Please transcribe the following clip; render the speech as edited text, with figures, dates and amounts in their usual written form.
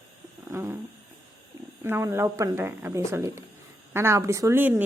நான் உன்னை லவ் பண்ணுறேன் அப்படின்னு சொல்லிட்டு. ஆனால் அப்படி சொல்லி.